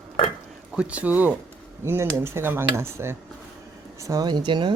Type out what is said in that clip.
고추 익는 냄새가 막 났어요. 그래서 이제는.